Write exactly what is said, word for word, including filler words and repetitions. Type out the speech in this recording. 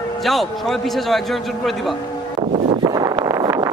যাও সবাই পিছে যাও, একজন একজন করে দিবা।